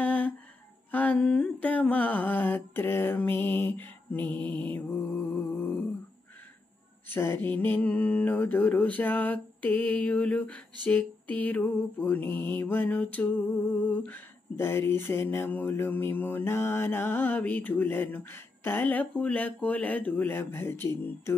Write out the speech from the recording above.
అంత మాత్రమే నీవు. సరినిన్ను దురుశాక్తేయులు శక్తి రూపు నీవనుచు దర్శనములు మిము నానా విధులను తలపుల కొలదుల భజింతు.